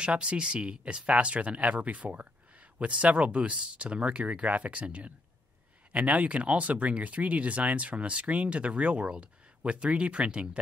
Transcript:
Photoshop CC is faster than ever before, with several boosts to the Mercury graphics engine. And now you can also bring your 3D designs from the screen to the real world with 3D printing.